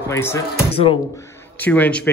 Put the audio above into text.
Place it. These little 2-inch